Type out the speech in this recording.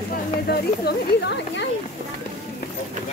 Mọi người giờ đi xuống thì đi rõ là nhanh.